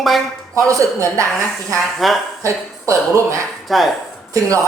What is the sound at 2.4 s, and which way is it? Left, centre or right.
Speech, right.